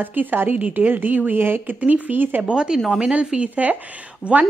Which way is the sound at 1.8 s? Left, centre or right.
Right.